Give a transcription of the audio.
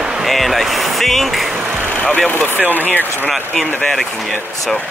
And I think I'll be able to film here because we're not in the Vatican yet, so.